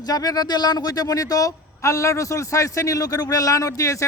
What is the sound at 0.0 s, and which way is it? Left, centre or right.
Speech, left.